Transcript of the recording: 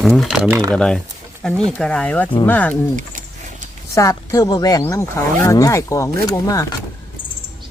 อันนี้ก็ได้ อันนี้ก็ได้ว่าสิมาสัตว์เธอบ่แบ่งน้ำเขาเนาะย้ายกองเลยบ่มา